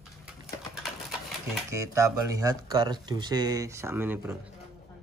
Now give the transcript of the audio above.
Oke, kita melihat kardusnya sakmene, Bro.